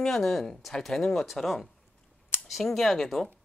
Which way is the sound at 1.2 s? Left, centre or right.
Centre.